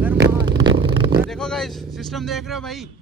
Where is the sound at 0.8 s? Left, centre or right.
Centre.